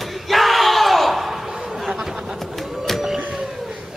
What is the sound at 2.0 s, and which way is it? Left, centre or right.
Chatter, centre.